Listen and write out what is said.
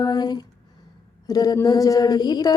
रत्नजडित.